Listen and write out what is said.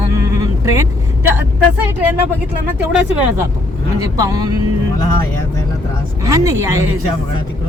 Train तसंही ट्रेनला बघितलं ना, तेवढाच वेळ जातो, म्हणजे पाऊन. मला हा या जायला त्रास. हा, नाही, रिक्षा पकडा तिकडून.